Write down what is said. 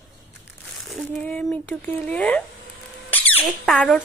ये मिट्टू के लिए एक पैरोट।